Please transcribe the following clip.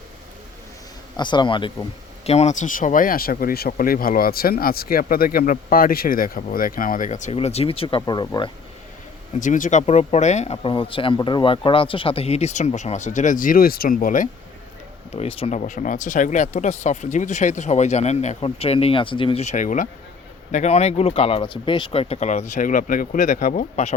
আসসালামু আলাইকুম, কেমন আছেন সবাই? আশা করি সকলেই ভালো আছেন। আজকে আপনাদেরকে আমরা পাড়ি শাড়ি দেখাবো। দেখেন আমাদের কাছে এগুলো জিমিচু কাপড়ের উপরে, জিমিচু কাপড়ের উপরে আপনার হচ্ছে এমব্রয়ডারি ওয়ার্ক করা আছে, সাথে হিট স্টোন বসানো আছে, যেটা জিরো স্টোন বলে। তো এই স্টোনটা বসানো আছে। শাড়িগুলো এতটা সফট, জিমিচু শাড়ি তো সবাই জানেন, এখন ট্রেন্ডিং আছে জিমিচু শাড়িগুলো। দেখেন অনেকগুলো কালার আছে, বেশ কয়েকটা কালার আছে। শাড়িগুলো আপনাকে খুলে দেখাবো। পাশাপাশি।